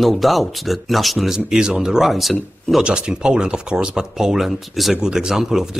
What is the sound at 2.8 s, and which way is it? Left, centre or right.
Speech, centre.